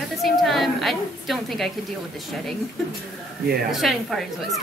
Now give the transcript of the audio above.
At the same time, I don't think I could deal with the shedding. Yeah. The shedding part is what scares